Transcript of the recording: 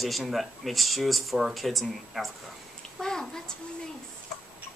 That makes shoes for kids in Africa. Wow, that's really nice.